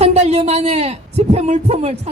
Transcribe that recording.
한 달여 만에 집회 물품을.